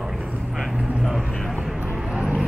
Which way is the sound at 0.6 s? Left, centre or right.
Centre.